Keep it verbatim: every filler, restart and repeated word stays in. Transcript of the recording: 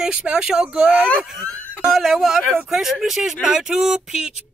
They smell so good. All I want for Christmas is my two peach.